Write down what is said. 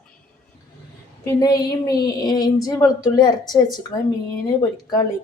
പിന്നെ ഈ ഇഞ്ചി വെളുത്തുള്ളി അരച്ച് വെച്ചിരിക്കണ മീൻ പൊരിക്കാനുള്ള.